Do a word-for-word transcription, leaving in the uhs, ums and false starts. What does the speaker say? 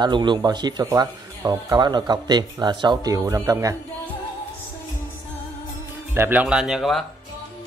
Luôn luôn bao ship cho các bác. Còn các bác nào cọc tiền là sáu triệu năm trăm ngàn. Đẹp long lanh nha các bác.